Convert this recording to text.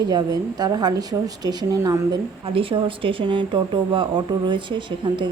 যাবেন তারা হালিশহর স্টেশনে নামবেন। হালিশহর স্টেশনে টোটো বা অটো রয়েছে, সেখান থেকে।